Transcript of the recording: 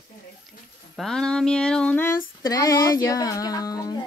Para mí era una estrella.